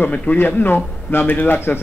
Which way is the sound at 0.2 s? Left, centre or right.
Left.